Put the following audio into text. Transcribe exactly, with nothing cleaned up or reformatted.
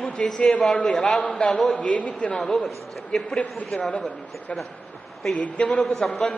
చేసేవాళ్ళు ఎలా ఉండాలో, ఏమి తినాలో వర్ణించారు, ఎప్పుడెప్పుడు తినాలో వర్ణించారు కదా. అంటే యజ్ఞమునకు సంబంధించి.